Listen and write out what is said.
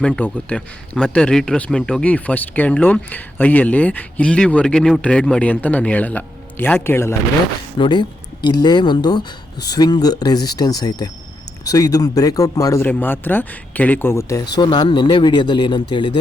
ಹೋಗುತ್ತೆ. ಮತ್ತು ರೀಟ್ರೇಸ್ಮೆಂಟ್ ಹೋಗಿ ಫಸ್ಟ್ ಕ್ಯಾಂಡ್ಲು ಹೈಯಲ್ಲಿ ಇಲ್ಲಿವರೆಗೆ ನೀವು ಟ್ರೇಡ್ ಮಾಡಿ ಅಂತ ನಾನು ಹೇಳಲ್ಲ. ಯಾಕೆ ಹೇಳಲ್ಲ ಅಂದರೆ, ನೋಡಿ, ಇಲ್ಲೇ ಒಂದು ಸ್ವಿಂಗ್ ರೆಸಿಸ್ಟೆನ್ಸ್ ಐತೆ. ಸೊ ಇದು ಬ್ರೇಕ್ಔಟ್ ಮಾಡಿದ್ರೆ ಮಾತ್ರ ಕೆಳಕ್ಕೆ ಹೋಗುತ್ತೆ. ಸೊ ನಾನು ನಿನ್ನೆ ವಿಡಿಯೋದಲ್ಲಿ ಏನಂತ ಹೇಳಿದೆ?